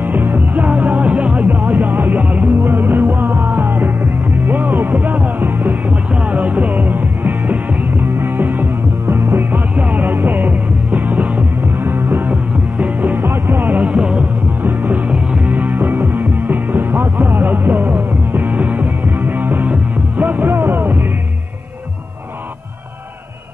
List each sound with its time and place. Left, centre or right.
0.0 s music: right
12.3 s music: centre
13.7 s music: centre
14.6 s music: right
15.5 s music: right